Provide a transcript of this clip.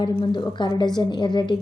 వారి ముందు ఒక అరడజన్ ఎర్రటి.